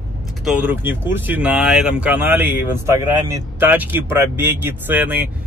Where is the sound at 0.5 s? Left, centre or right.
Centre.